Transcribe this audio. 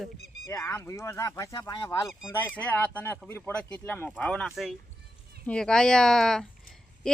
એ આમ ભૂયો જા પાછા, અહીંયા વાલ ખૂંદાય છે. આ તને ખબર પડે કેટલા ભાવના છે ઈ. એક આયા.